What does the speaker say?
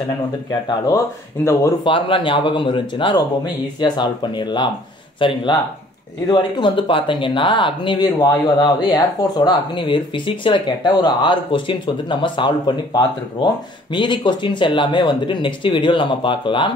என்னன்னு வந்துட்டு கேட்டாலோ இந்த ஒரு ஃபார்முலா ஞாபகம் இருந்துச்சுன்னா ரொம்பவுமே ஈஸியாக சால்வ் பண்ணிடலாம். சரிங்களா? இது வரைக்கும் வந்து பார்த்தீங்கன்னா அக்னிவீர் வாயு, அதாவது ஏர்ஃபோர்ஸோட அக்னிவீர் ஃபிசிக்ஸில் கேட்ட ஒரு 6 கொஸ்டின்ஸ் வந்துட்டு நம்ம சால்வ் பண்ணி பார்த்துருக்குறோம். மீதி கொஸ்டின்ஸ் எல்லாமே வந்துட்டு நெக்ஸ்ட் வீடியோவில் நம்ம பார்க்கலாம்.